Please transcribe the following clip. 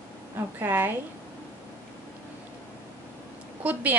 Okay. Could be